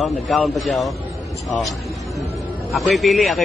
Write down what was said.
Nagkaon pa siya oh. Oh. Ako'y pili, ako'y.